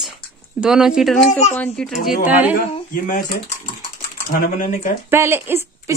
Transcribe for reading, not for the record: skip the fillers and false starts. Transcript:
दोनों चीटर में से कौन चीटर जीतता है। ये मैच है खाना बनाने का है। पहले इस।